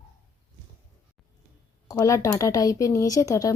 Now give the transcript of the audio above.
কলার ডাঁটা টাইপের নিয়েছে, তাটা।